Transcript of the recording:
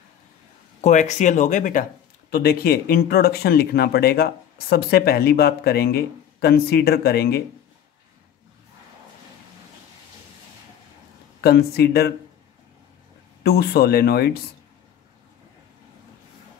Coaxial हो गए बेटा। तो देखिए इंट्रोडक्शन लिखना पड़ेगा। सबसे पहली बात करेंगे, कंसीडर करेंगे, consider two solenoids.